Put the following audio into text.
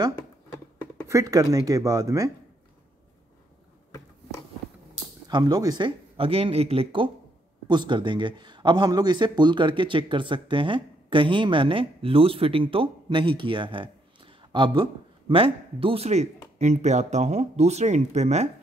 Fit करने के बाद में हम लोग इसे अगेन एक लेग को पुश कर देंगे। अब हम लोग इसे पुल करके चेक कर सकते हैं कहीं मैंने लूज फिटिंग तो नहीं किया है। अब मैं दूसरे एंड पे आता हूँ। दूसरे एंड पे मैं